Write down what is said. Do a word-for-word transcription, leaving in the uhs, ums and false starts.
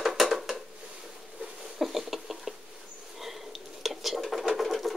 Catch it.